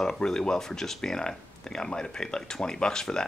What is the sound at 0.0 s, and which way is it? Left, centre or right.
Speech, centre.